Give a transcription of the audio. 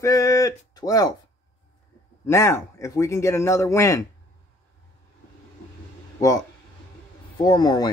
It 12. Now, if we can get another win. Well, 4 more wins.